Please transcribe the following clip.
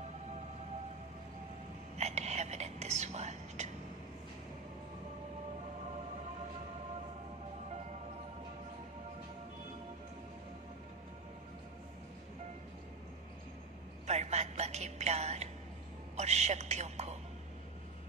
And heaven in this world. परमात्मा के प्यार और शक्तियों को।